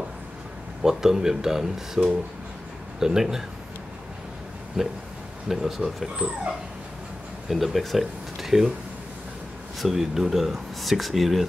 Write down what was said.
Bottom we have done, so the neck, neck also affected. And the backside, the tail. So we do the 6 areas.